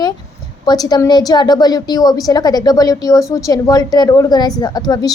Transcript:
પછી તમને જો આ ડબલ્યુટીઓ વિશે લખાય, ડબલ્યુટીઓ શું છે? World trade organisation અથવા વિશ્વ.